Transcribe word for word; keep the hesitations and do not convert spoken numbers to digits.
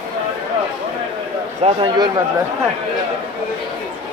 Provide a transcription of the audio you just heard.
Zaten görmediler.